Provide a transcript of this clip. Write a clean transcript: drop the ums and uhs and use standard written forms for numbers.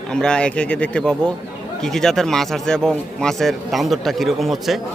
আমরা একে একে দেখতে পাবো কী কী জাতের মাছ আসছে এবং মাছের দাম দরটা কীরকম হচ্ছে।